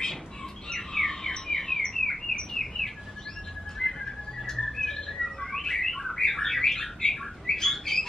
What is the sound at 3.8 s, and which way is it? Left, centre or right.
Whistling, centre.